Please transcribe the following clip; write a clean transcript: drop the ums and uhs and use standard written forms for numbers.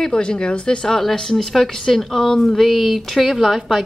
Hey boys and girls, this art lesson is focusing on the Tree of Life by